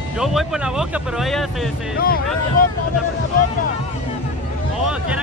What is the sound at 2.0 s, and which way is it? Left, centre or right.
Speech, left.